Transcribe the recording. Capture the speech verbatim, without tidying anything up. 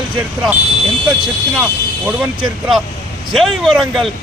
చరిత్ర ఎంత చెప్పినా ఒడవని చరిత్ర. జై వరంగల్.